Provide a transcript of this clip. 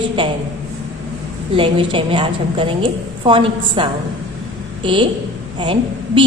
Time. Language time में आज हम करेंगे phonic sound A and B.